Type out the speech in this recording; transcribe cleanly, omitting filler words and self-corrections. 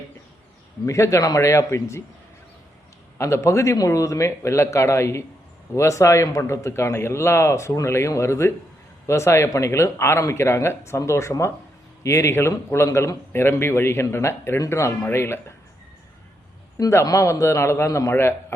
மிக கனமழையாக பெஞ்சு அந்த பகுதி முழுவதுமே வெள்ளக்காடாகி விவசாயம் பண்ணுறதுக்கான எல்லா சூழ்நிலையும் வருது. விவசாய பணிகளும் ஆரம்பிக்கிறாங்க. சந்தோஷமாக ஏரிகளும் குளங்களும் நிரம்பி வழிகின்றன. 2 நாள் மழையில் இந்த அம்மா வந்ததுனால தான் இந்த மழை.